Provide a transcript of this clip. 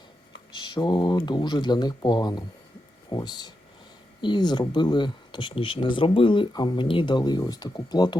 Що дуже для них погано. Ось. І зробили, точніше не зробили, а мені дали ось таку плату.